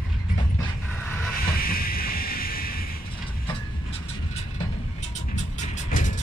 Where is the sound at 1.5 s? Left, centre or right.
Left.